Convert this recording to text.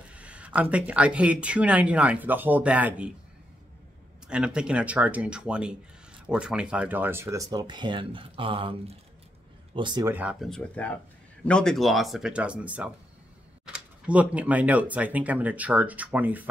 I'm thinking I paid $2.99 for the whole baggie, and I'm thinking of charging $20 or $25 for this little pin. We'll see what happens with that. No big loss if it doesn't sell. Looking at my notes, I think I'm going to charge $25.